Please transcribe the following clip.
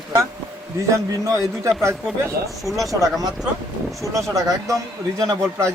Design ভিন্ন। এই দুইটা প্রাইস পড়বে 1600 টাকা, মাত্র 1600 টাকা, একদম রিজনেবল প্রাইস।